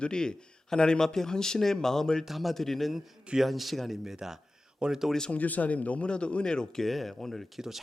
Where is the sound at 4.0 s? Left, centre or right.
Centre.